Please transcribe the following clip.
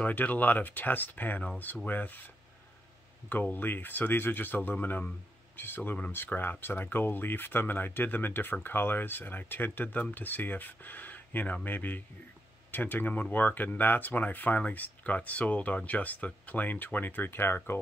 So I did a lot of test panels with gold leaf. So these are just aluminum scraps, and I gold leafed them, and I did them in different colors, and I tinted them to see if, you know, maybe tinting them would work. And that's when I finally got sold on just the plain 23 karat gold.